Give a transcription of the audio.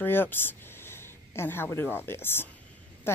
Strips and how we do all this.